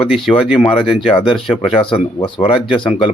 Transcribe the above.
शिवाजी महाराजांचे आदर्श प्रशासन व स्वराज्य संकल्प.